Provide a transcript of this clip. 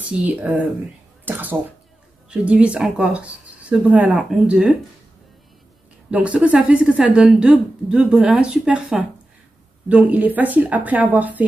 Si jaxasoo. Je divise encore ce brin-là en deux. Donc ce que ça fait, c'est que ça donne deux brins super fins. Donc il est facile après avoir fait.